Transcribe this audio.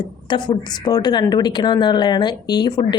അടുത്ത food spot കണ്ടുപിടിക്കണമെന്നുള്ളതാണ് ഈ food.